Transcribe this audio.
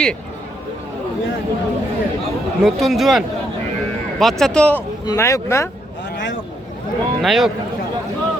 নতুন জোয়ান বাচ্চা তো নায়ক না? নায়ক।